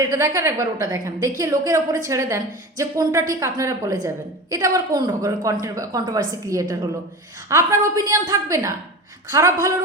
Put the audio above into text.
এটা দেখান, একবার ওটা দেখান, দেখিয়ে লোকের ওপরে ছেড়ে দেন যে কোনটা ঠিক আপনারা বলে যাবেন। এটা আবার কোন রকমের কন্ট্রোভার্সি ক্রিয়েটার হলো? আপনার ওপিনিয়ন থাকবে না, খারাপ ভালোর।